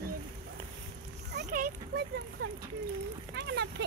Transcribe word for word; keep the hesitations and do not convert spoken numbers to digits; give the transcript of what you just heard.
Okay, let them come to me. I'm gonna put.